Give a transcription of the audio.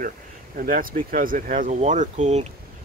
And that's because it has a water-cooled